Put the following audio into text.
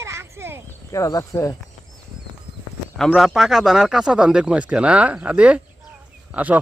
কেরা যাচ্ছে? আমরা পাকা ধান আর কাঁচা ধান দেখবো আজকে, না আদি? আসো।